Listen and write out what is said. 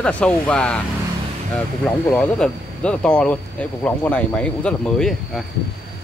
Rất là sâu và cục lóng của nó rất là to luôn. Đấy, cục lóng con này máy cũng rất là mới ấy.